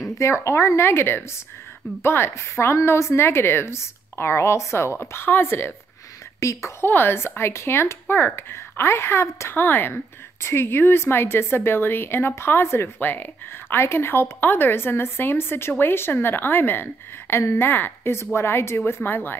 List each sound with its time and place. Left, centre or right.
0.2 s speech: left
6.4 s a woman's voice: left
6.9 s speech: left
9.6 s speech: left